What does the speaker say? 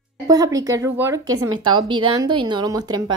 Después apliqué el rubor que se me estaba olvidando y no lo mostré en pantalla.